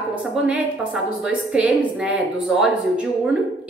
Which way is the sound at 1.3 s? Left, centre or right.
Centre.